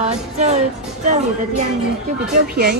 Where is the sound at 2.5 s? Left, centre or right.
Right.